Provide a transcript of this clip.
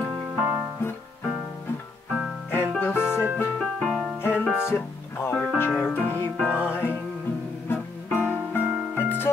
And we'll sit and sip our cherry wine. It's